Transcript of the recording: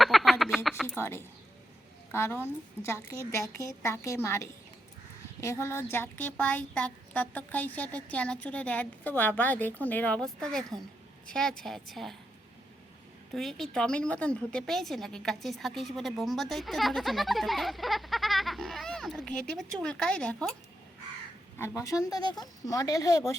উপকার বেশি করে, কারণ যাকে দেখে তাকে মারে। এ হলো যাকে পাই তা তত খাইছে একটা চেনাচুরের অ্যাড দিত। বাবা দেখুন এর অবস্থা দেখুন, ছ্যা ছ্যা ছ্যা। তুই কি টমির মতন ভূতে পেয়েছে নাকি? গাছে থাকিস বলে বোম্বা দৈত্য ধরেছে নাকি তোকে? আর ঘেটে বা চুলকাই দেখো। আর বসন্ত দেখুন মডেল হয়ে বসে।